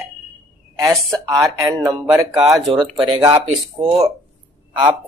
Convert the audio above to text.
SRN number का जरूरत पड़ेगा। आपको।